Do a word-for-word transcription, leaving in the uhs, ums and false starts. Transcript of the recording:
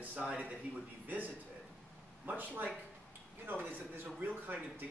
Decided that he would be visited, much like, you know, there's a, there's a real kind of.